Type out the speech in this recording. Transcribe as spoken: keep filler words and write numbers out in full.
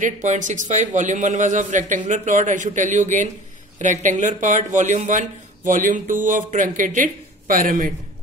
zero point six five. Volume one was of rectangular plot. I should tell you again, rectangular part volume one, volume two of truncated pyramid.